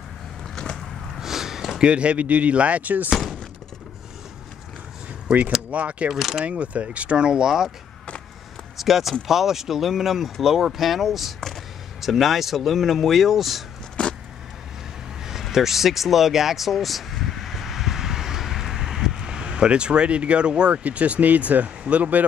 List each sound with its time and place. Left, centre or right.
0.6 s a sound: centre
1.2 s a sound: centre
1.9 s speech: right
3.1 s a sound: centre
5.3 s speech: right
6.1 s speech: centre
6.4 s speech: right; by 7.7 s centre
8.7 s speech: centre
14.0 s vehicle: left
15.5 s speech: centre; by 22.2 s right